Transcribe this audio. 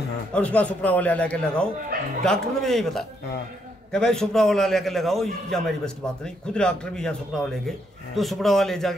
और उसका सुपड़ा वाले लेके लगाओ। डॉक्टर ने भी यही बताया कि भाई सुपड़ा वाला लेके लगाओ, या मेरी बस की बात नहीं। खुद डॉक्टर भी यहाँ सुपड़ा वाले गए तो सुपड़ा वाले जाके।